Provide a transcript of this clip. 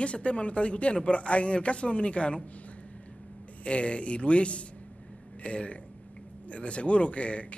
Ese tema no está discutiendo, pero en el caso dominicano, y Luis, de seguro que